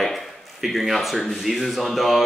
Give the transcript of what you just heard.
Figuring out certain diseases on dogs.